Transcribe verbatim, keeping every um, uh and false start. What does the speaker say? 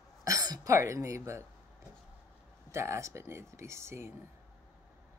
Pardon me, but that aspect needed to be seen.